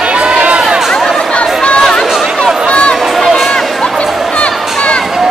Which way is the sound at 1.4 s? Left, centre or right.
Left.